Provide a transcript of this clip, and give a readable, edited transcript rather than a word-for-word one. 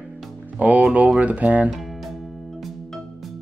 All over the pan.